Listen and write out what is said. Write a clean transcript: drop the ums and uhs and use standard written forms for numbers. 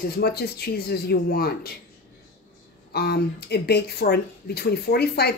As much as cheese as you want. It baked for between 45